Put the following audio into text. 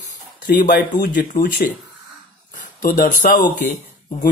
3/2 જેટલું છે. તો દર્શાવો કે.